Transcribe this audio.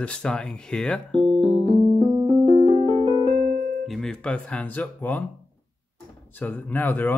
Of starting here, you move both hands up one, so that now they're